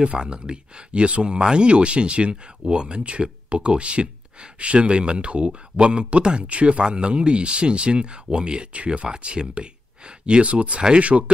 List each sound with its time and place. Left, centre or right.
0.2 s speech: right
6.5 s speech: right
6.9 s speech: right
8.7 s speech: right
10.5 s speech: right